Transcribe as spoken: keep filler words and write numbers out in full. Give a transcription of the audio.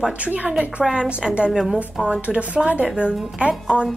About three hundred grams, and then we'll move on to the flour that we'll add on.